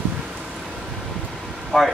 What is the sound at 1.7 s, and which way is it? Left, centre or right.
Speech, centre.